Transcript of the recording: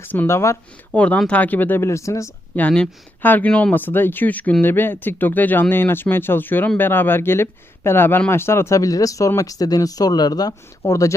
Kısmında var. Oradan takip edebilirsiniz. Yani her gün olmasa da 2-3 günde bir TikTok'ta canlı yayın açmaya çalışıyorum. Beraber gelip beraber maçlar atabiliriz. Sormak istediğiniz soruları da orada.